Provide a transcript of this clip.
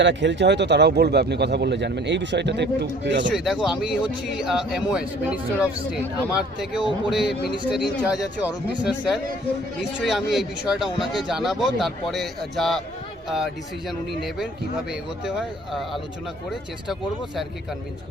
যারা খেলছে হয়তো তারাও বলবে, আপনি কথা বললে জানবেন এই বিষয়টাতে একটু। নিশ্চয়ই, দেখো আমি হচ্ছি MoS, minister of state, আমার থেকেও উপরে minister in charge আছে অরূপ বিশ্বাস স্যার। নিশ্চয়ই আমি এই বিষয়টা ওনাকে জানাবো, তারপরে যা ডিসিশন উনি নেবেন, কিভাবে এগোতে হয় আলোচনা করে চেষ্টা করব স্যারকে কনভিন্স।